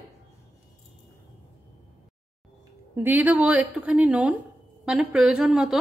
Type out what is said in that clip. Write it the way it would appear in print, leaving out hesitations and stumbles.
দিয়ে দেবো একটুখানি নুন, মানে প্রয়োজন মতো।